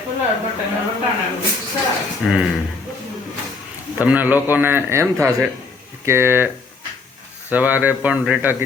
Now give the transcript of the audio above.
ફુલાવર બટાટા વટાણાનું શાક. તમને લોકોને એમ થશે કે સવારે પણ રીટા.